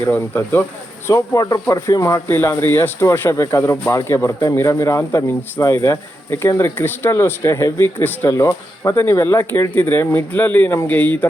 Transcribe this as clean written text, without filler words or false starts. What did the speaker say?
ಇರುವಂಥದ್ದು. Soap water perfume ಹಾಕಲಿಲ್ಲ ಅಂದರೆ ಎಷ್ಟು ವರ್ಷ ಬೇಕಾದರೂ ಬಾಳಿಕೆ ಬರುತ್ತೆ. ಮಿರ ಮಿರ ಅಂತ ಮಿಂಚ್ತಾ ಇದೆ. ಏಕೆಂದರೆ ಕ್ರಿಸ್ಟಲ್ಲು ಅಷ್ಟೇ, ಹೆವಿ ಕ್ರಿಸ್ಟಲ್ಲು. ಮತ್ತು ನೀವೆಲ್ಲ ಕೇಳ್ತಿದ್ರೆ ಮಿಡ್ಲಲ್ಲಿ ನಮಗೆ ಈ ಥರ.